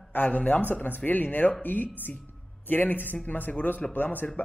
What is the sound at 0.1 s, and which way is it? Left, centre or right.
Speech, left.